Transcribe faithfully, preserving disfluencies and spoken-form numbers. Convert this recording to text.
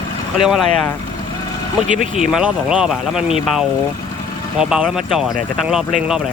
เขาเรียกว่าอะไรอ่ะ เมื่อกี้ไปขี่มารอบสองรอบอ่ะแล้วมันมีเบา พอเบาแล้วมาจอดเนี่ยจะตั้งรอบเร่งรอบอะไร